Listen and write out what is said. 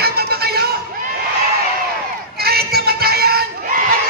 Tama ba kayo? Kahit kamatayan!